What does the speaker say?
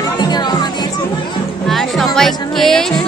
আর সবাইকে।